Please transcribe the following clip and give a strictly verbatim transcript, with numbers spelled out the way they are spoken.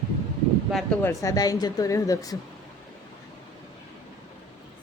બહાર તો વરસાદ આવીને જતો રહ્યો દક્ષુ.